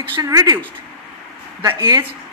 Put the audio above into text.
Reduced. The age.